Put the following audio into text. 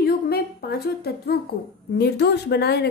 योग में पांचों तत्वों को निर्दोष बनाए।